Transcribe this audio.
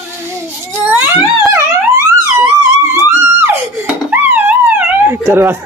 ଚଲ।